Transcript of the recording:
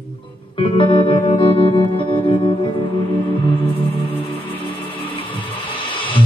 (no speech)